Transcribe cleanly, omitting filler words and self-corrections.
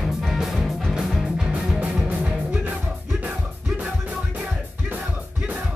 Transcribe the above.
You never, you never, you're never gonna get it. You never, you never.